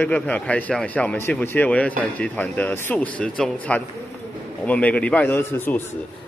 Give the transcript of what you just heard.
各位朋友开箱一下我们幸福企业维乐集团的素食中餐。我们每个礼拜都是吃素食。